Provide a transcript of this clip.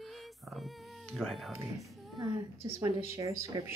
Go ahead, honey. Just wanted to share a scripture.